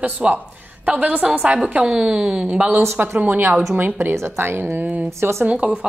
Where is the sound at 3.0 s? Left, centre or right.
Right.